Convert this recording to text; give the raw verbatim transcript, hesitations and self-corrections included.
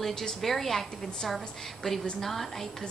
Religious, very active in service, but he was not a